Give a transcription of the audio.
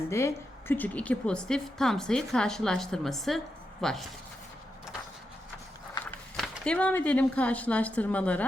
De küçük iki pozitif tam sayı karşılaştırması var. Devam edelim karşılaştırmalara.